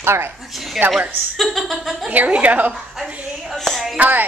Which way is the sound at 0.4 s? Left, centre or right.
Centre.